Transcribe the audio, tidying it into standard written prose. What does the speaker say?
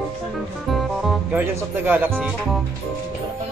Guardians of the Galaxy.